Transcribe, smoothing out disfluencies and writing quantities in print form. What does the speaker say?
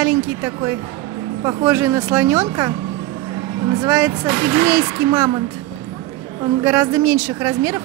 Маленький такой, похожий на слоненка, называется пигмейский мамонт. Он гораздо меньших размеров.